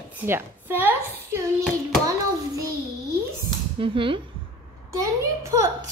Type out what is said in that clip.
Yeah. First, you need one of these. Then you put